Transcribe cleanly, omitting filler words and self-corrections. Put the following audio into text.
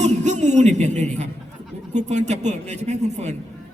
คือหมูนี่เปียงเลยนี่ ครับ คุณเฟิร์นจะเปิดเลยใช่ไหมคุณเฟิร์น?